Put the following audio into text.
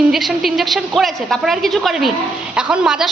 Injection টিনজেকশন করেছে, তারপর আর কিছু করেনি। এখন মাজা।